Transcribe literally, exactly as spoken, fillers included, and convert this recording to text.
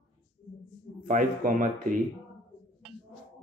five comma three.